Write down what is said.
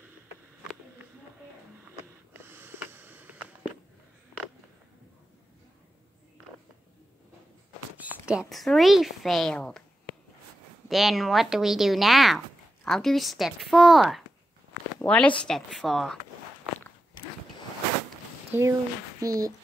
Step 3 failed. Then what do we do now? I'll do step 4. What is step 4? Do the